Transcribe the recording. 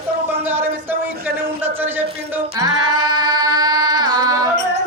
బంగారం ఇస్తాము, ఇక్కడనే ఉండొచ్చు అని చెప్పిండు.